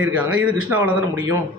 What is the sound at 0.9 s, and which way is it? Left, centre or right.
Speech, right.